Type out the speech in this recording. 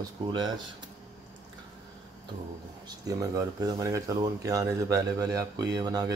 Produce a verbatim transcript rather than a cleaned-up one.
School है आज, तो इसलिए मैं घर पे, तो मैंने कहा चलो उनके आने से पहले पहले आपको ये बना के।